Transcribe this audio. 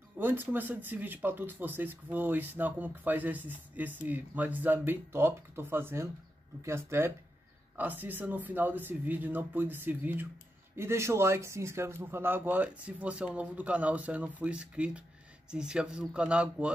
Antes de começar esse vídeo para todos vocês, que eu vou ensinar como que faz esse uma design bem top que eu tô fazendo do Step. Assista no final desse vídeo, não pule desse vídeo. E deixa o like, se inscreve no canal agora. Se você é um novo do canal, se ainda não for inscrito, se inscreve no canal agora.